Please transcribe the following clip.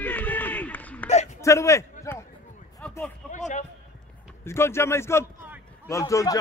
Turn away. He's gone, Jammer, he's gone. Well done, Jammer.